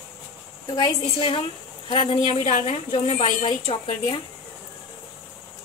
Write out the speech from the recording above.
तो गाइस इसमें हम हरा धनिया भी डाल रहे हैं जो हमने बारीक बारीक चॉप कर दिया।